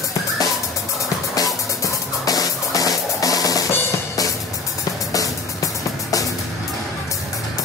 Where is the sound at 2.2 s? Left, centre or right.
Left.